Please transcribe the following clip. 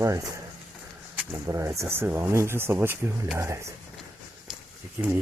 Набирається сила, вони інші собачки гуляють. Тільки мій.